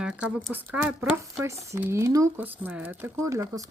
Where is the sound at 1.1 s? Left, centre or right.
Right.